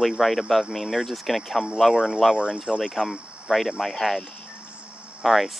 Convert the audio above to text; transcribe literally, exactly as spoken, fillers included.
Right above me, and they're just gonna come lower and lower until they come right at my head. All right.